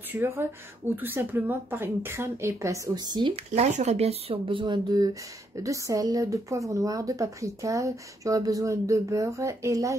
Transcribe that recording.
Ou tout simplement par une crème épaisse aussi. Là, j'aurais bien sûr besoin de sel, de poivre noir, de paprika, j'aurais besoin de beurre et là,